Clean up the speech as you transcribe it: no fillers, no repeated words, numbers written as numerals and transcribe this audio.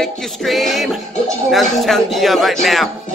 Make you scream. Now I'm telling you right now.